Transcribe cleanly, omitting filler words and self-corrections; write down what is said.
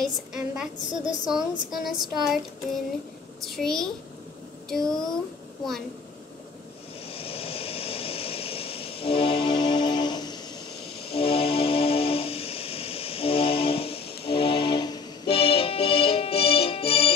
Guys, I'm back. So the song's gonna start in 3, 2, 1.